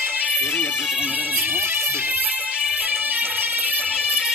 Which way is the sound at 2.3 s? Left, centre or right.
Right.